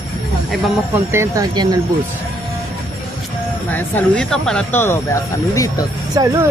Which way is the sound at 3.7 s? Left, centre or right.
Centre.